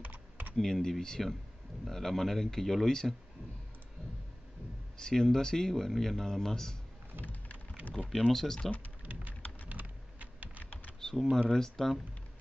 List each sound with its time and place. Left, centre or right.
0.0 s typing: right
0.6 s speech: centre
4.9 s speech: centre
7.2 s rain: right
8.0 s speech: centre
9.0 s typing: right
11.0 s computer keyboard: centre
11.3 s speech: centre